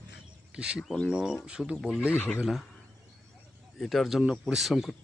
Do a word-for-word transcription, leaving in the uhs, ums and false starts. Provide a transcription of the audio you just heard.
কৃষিপণ্য শুধু বললেই হবে না, এটার জন্য পরিশ্রম করতে।